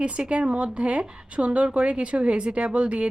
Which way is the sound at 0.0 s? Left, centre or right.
Right.